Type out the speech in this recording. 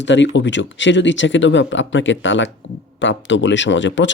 অভিযোগ, সে যদি ইচ্ছাকৃতভাবে আপনাকে তালাক প্রাপ্ত বলে সমাজে প্রচার।